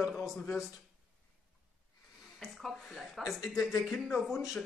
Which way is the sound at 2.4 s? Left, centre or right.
Centre.